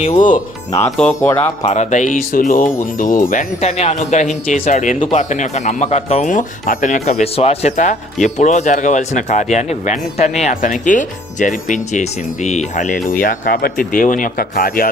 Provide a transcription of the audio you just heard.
నీవు నాతో కూడా పరదైసులో ఉందువు. వెంటనే అనుగ్రహించేశాడు. ఎందుకు? అతని యొక్క నమ్మకత్వము, అతని యొక్క విశ్వాస్యత ఎప్పుడో జరగవలసిన కార్యాన్ని వెంటనే అతనికి జరిపించేసింది. హల్లెలూయా. కాబట్టి దేవుని యొక్క కార్యాలు.